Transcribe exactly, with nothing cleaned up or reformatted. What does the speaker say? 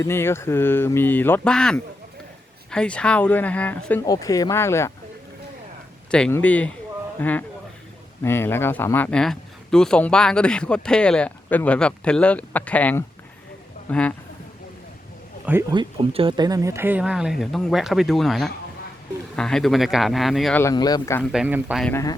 นี่ก็คือมีรถบ้าน ให้เช่าด้วยนะฮะ ซึ่งโอเคมากเลยอะ เจ๋งดีนะฮะ นี่แล้วก็สามารถเนี่ยดูทรงบ้านก็ดีโคตรเท่เลยอะเป็นเหมือนแบบเทรลเลอร์ตะแคง นะฮะ เฮ้ยเฮ้ยผมเจอเต็นท์อันนี้เท่มากเลย เดี๋ยวต้องแวะเข้าไปดูหน่อยละ อ่าให้ดูบรรยากาศนะฮะ นี่ก็กำลังเริ่มกางเต็นท์กันไปนะฮะ